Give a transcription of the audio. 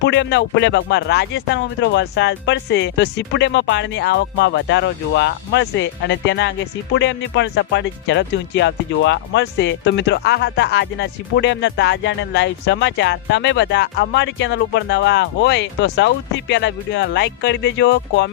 ડેમના ઉપલા ભાગમાં રાજસ્થાનમાં મિત્રો વરસાદ પડશે તો સીપુ ડેમમાં પાણીની આવકમાં વધારો જોવા મળશે અને તેના અંગે સીપુ ડેમની પણ સપાટી ઝડપથી ઊંચી આવતી જોવા મળશે. તો મિત્રો, આ હતા આજના સીપુ ડેમના તાજા અને લાઈવ સમાચાર. તમે બધા અમારી ચેનલ ઉપર નવા હોય તો સૌથી પહેલા વિડીયોને લાઈક કરી દેજો, કોમેન્ટ.